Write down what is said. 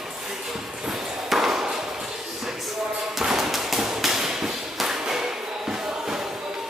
6.